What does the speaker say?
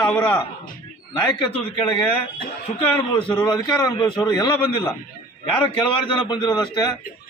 ಅವರ ನಾಯಕತ್ವದ ಕೆಳಗೆ ಸುಖ ಅನುಭವಿಸೋರು, ಅಧಿಕಾರ ಅನುಭವಿಸೋರು ಎಲ್ಲ ಬಂದಿಲ್ಲ. ಯಾರೋ ಕೆಲವಾರು ಜನ ಬಂದಿರೋದಷ್ಟೇ.